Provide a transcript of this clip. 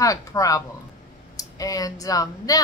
problem. And